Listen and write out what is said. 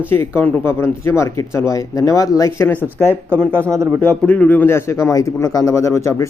51 रुपयापर्यंतचे market चालू आहे. धन्यवाद. लाईक, शेअर आणि सबस्क्राईब, कमेंट करा. सांगा. तर भेटूया पुढील व्हिडिओमध्ये असे का माहितीपूर्ण कांदा बाजाराचे अपडेट्स.